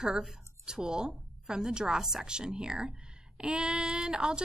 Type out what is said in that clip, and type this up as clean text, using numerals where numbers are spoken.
Curve tool from the draw section here, and I'll